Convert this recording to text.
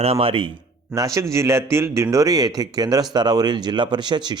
हाणामारी. नाशिक जिल्ह्यातील दिंडोरी येथे केंद्र स्तरावरील जिल्हा परिषद.